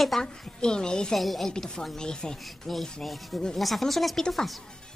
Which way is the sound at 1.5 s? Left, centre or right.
Centre.